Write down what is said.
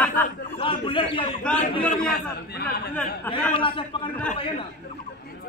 Sir bullet भी है, bullet भी है सर, बुलेट। ये वाला पकड़ के ना।